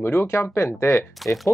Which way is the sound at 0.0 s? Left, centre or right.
Left.